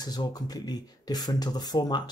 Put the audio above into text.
is all completely different, or the format.